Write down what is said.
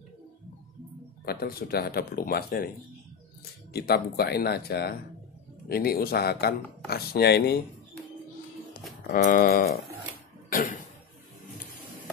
Padahal sudah ada pelumasnya nih. Kita bukain aja. Ini usahakan asnya ini.